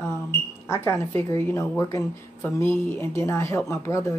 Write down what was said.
I kind of figure, you know, working for me, and then I help my brother.